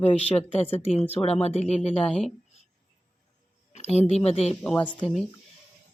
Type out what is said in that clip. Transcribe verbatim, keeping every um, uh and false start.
भविष्यवक्त्याचं तीन सोळामध्ये लिहिलेलं आहे. हिंदीमध्ये वाचते मी.